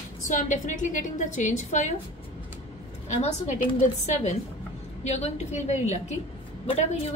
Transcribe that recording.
So I'm definitely getting the change for you. I'm also getting with 7, you're going to feel very lucky. Whatever you